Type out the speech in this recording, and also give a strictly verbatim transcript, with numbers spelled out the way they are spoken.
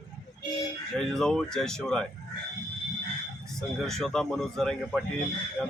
Jai Jijau, Jai Shivray. संघर्षयोद्धा Manoj Jarange Patil.